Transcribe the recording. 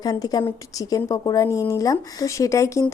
এখান থেকে আমি একটু চিকেন পকোড়া নিয়ে নিলাম, তো সেটাই কিন্তু।